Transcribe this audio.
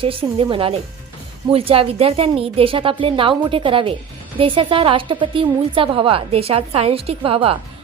शिंदे म्हणाले. मूलच्या विद्यार्थ्यांनी देशात आपले नाव मोठे करावे. देशाचा राष्ट्रपती मूलचा व्हावा, देशात सायंटिस्ट व्हावा.